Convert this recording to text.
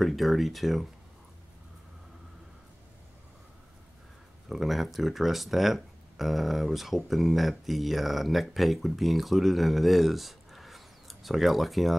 Pretty dirty too. So we're gonna have to address that. I was hoping that the neck peg would be included, and it is. So I got lucky on